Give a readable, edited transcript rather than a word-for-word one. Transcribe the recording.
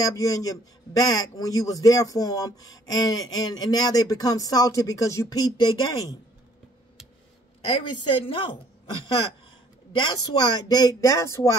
You in your back when you was there for them, and now they become salty because you peeped their game. Avery said no. That's why.